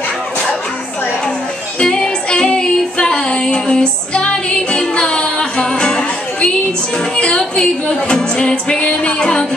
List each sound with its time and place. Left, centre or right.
1.8 s music: centre